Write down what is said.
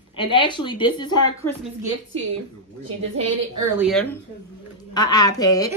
And actually, this is her Christmas gift too. She just had it earlier. An iPad.